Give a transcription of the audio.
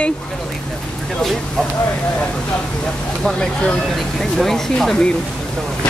We're gonna leave now. You're gonna leave? Just want to make sure we can. Why is he in the middle?